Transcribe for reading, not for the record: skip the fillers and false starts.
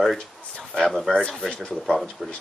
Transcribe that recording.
Marriage. I am a marriage commissioner for the province of British.